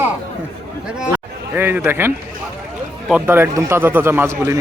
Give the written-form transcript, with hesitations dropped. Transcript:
এই যে দেখেন পদ্মার একদম তাজা তাজা মাছগুলি।